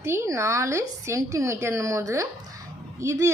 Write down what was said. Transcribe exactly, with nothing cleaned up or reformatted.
நாலு சென்டிமீட்டர்னும் போது இது.